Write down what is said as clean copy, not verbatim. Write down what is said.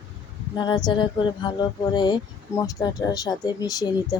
নাড়াচাড়া করে ভালো করে মশলাটার সাথে মিশিয়ে নিতে।